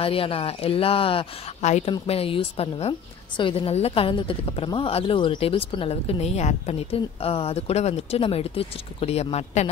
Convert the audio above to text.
மாதிரியான எல்லா ஐட்டமுக்குமே நான் யூஸ் பண்ணுவேன். ஸோ இதை நல்லா கலந்து விட்டதுக்கப்புறமா அதில் ஒரு டேபிள் ஸ்பூன் அளவுக்கு நெய் ஆட் பண்ணிவிட்டு அது கூட வந்துட்டு நம்ம எடுத்து வச்சிருக்கக்கூடிய மட்டனை.